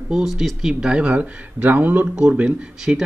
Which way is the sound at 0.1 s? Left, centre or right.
Centre.